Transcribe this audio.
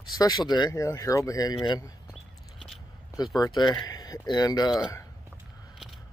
Special day, yeah, Harold the Handyman, his birthday, and.